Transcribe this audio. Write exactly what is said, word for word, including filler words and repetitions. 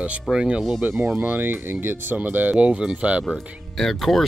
Spring a little bit more money and get some of that woven fabric. And of course,